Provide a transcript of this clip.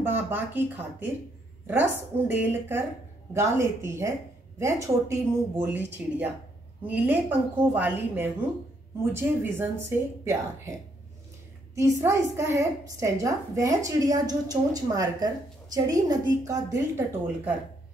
बाबा की खातिर रस उंडेल कर गा लेती है, वह छोटी मुंह बोली चिड़िया, नीले पंखों वाली मैं हूँ, मुझे विजन से प्यार है। तीसरा इसका है स्टेंजा, वह चिड़िया जो चोंच मारकर चढ़ी नदी का दिल टटोल कर।